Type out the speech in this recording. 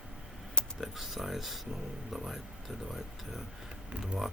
Text size, ну, давайте 2.